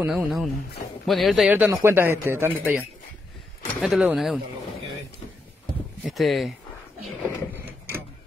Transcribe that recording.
Una, una, una. Bueno, y ahorita nos cuentas tan detallado. Mételo de una, de una.